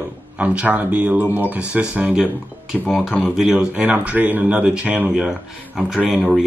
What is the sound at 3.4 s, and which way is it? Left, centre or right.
Speech, centre.